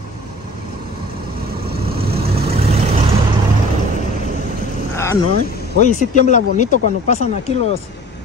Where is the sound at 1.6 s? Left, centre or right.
Right.